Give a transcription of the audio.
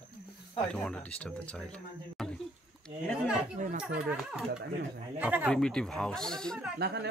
I don't want to disturb the child. A primitive house.